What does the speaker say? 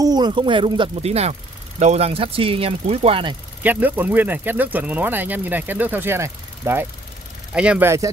Không hề rung giật một tí nào. Đầu rằng sắt xi anh em cúi qua này, két nước còn nguyên này, két nước chuẩn của nó này anh em nhìn này, két nước theo xe này. Đấy. Anh em về sẽ.